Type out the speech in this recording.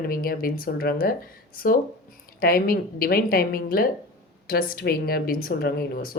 பண்ணுவீங்க அப்படின்னு சொல்கிறாங்க. So timing, divine டைமிங்கில் ட்ரஸ்ட் வைங்க அப்படின்னு சொல்கிறாங்க யூனிவர்ஸ்.